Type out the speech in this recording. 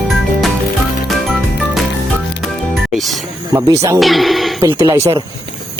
Guys, mabisang fertilizer.